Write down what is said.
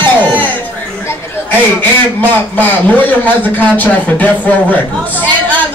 Hey, and my lawyer has a contract for Death Row Records. And